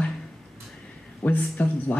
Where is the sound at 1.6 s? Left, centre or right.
Left.